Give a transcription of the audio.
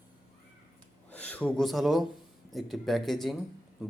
সুগোছালো একটি প্যাকেজিং।